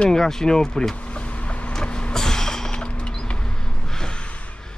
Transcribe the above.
Stânga și ne oprim.